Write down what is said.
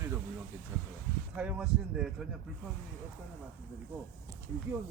도 물론 괜찮고요. 사용하시는데 전혀 불편이 없다는 말씀드리고.